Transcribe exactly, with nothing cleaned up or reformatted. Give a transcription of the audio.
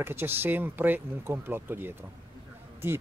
Perché c'è sempre un complotto dietro.